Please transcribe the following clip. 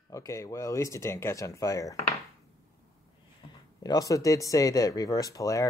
Okay, well, at least it didn't catch on fire. It also did say that reverse polarity.